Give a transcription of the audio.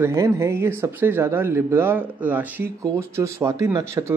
ग्रहण है ये सबसे ज़्यादा लिब्रा राशि को जो स्वाति नक्षत्र।